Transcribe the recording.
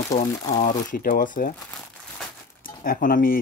মতন রশিটাও আছে। এখন আমি